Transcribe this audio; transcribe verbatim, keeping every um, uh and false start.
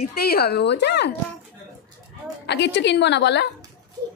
দিতেই হবে বোঝা। আর কিচ্ছু কিনবো না বলো।